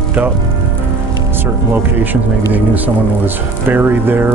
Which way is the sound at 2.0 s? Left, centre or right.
Right.